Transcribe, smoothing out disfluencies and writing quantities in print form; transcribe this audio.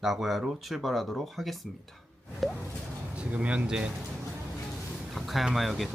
나고야로 출발하도록 하겠습니다. 지금 현재 다카야마역에